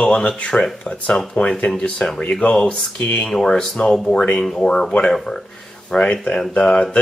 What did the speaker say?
On a trip at some point in December. You go skiing or snowboarding or whatever, right? And